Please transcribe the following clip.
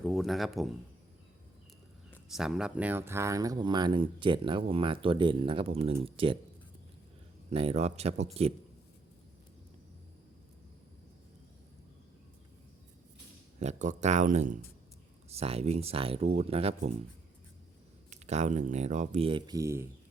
รูดนะครับผม สำหรับแนวทางนะครับผมมา 17 นะครับผมมาตัวเด่นนะครับผม 17 ในรอบเฉพาะกิจ แล้วก็ 91 สายวิ่งสายรูดนะครับผม 91 ในรอบ VIP